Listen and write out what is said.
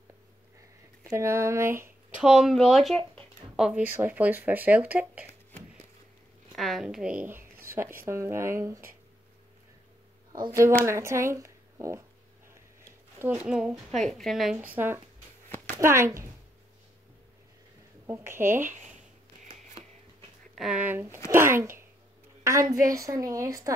Behrami. Tom Rogic, obviously plays for Celtic. And we switch them round. I'll do one at a time. Oh, don't know how to pronounce that. Bang! Okay. And bang! Andres Iniesta.